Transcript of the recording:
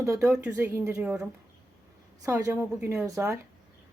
Da 400'e indiriyorum. Sadece ama bugüne özel.